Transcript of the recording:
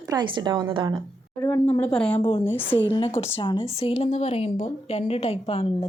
Price ഇടാവുന്നതാണ്. മുഴുവൻ നമ്മൾ പറയാൻ പോകുന്നത് സെയിലിനെ കുറിച്ചാണ്. സെയിലെന്ന് പറയുമ്പോൾ രണ്ട് ടൈപ്പാണുള്ളത്.